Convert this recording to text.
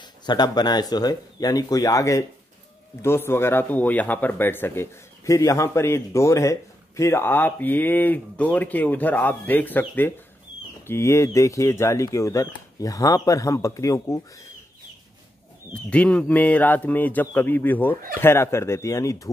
Setup बनाए सो है, यानी कोई आ गए दोस्त वगैरह तो वो यहाँ पर बैठ सके। फिर यहाँ पर एक डोर है, फिर आप ये डोर के उधर आप देख सकते कि ये देखिए जाली के उधर, यहाँ पर हम बकरियों को दिन में रात में जब कभी भी हो ठहरा कर देते, यानी धूप।